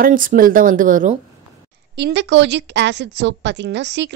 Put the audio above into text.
Orange smell தான் வந்து வரும். இந்த kojic acid soap பார்த்திங்கன்னா சீக்கிரம்.